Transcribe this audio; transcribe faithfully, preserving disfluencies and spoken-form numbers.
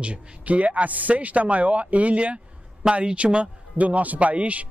Que é a sexta maior ilha marítima do nosso país.